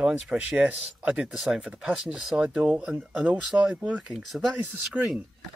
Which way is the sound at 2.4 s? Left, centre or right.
Right.